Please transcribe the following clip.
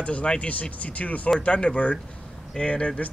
This 1962 Ford Thunderbird, and this.